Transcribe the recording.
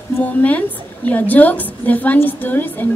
Moments, your jokes, the funny stories, and